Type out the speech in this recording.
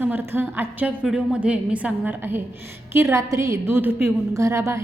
समर्थ. आजच्या व्हिडिओमध्ये मी सांगणार आहे की रात्री दूध पिऊन घराबाहेर.